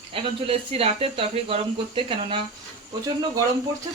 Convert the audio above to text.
এখন চলে এসেছি রাতের তরকারি গরম করতে, কেননা প্রচণ্ড গরম পড়ছে।